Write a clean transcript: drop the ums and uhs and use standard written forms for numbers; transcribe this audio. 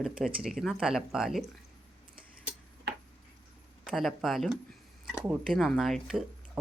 എടുത്ത് വച്ചിരിക്കുന്ന തലപ്പാലും കൂട്ടി നന്നായിട്ട്.